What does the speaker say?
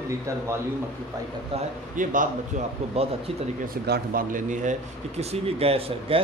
Litre volume occupy करता है। ये बात बच्चों आपको बहुत अच्छी तरीके से गांठ बांध लेनी है कि किसी भी गैस है, गैस।